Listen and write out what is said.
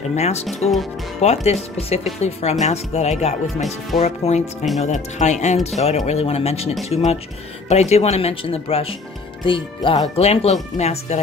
And mask tool. Bought this specifically for a mask that I got with my Sephora points. I know that's high end, so I don't really want to mention it too much, but I did want to mention the brush. The GlamGlow mask that